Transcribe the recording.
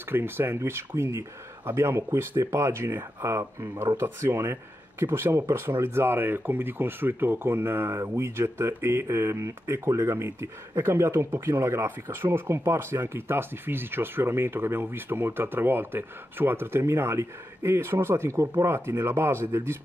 Cream Sandwich, quindi abbiamo queste pagine a rotazione che possiamo personalizzare come di consueto con widget e collegamenti. È cambiata un pochino la grafica, sono scomparsi anche i tasti fisici a sfioramento che abbiamo visto molte altre volte su altri terminali e sono stati incorporati nella base del display.